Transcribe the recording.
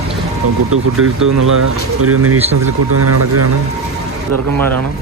അപ്പം കുട്ടു ഫുഡ് കിട്ടും എന്നുള്ള ഒരു നിരീക്ഷണത്തിൽ കുട്ടു ഇങ്ങനെ നടക്കുകയാണ്. ചെറുക്കന്മാരാണ്.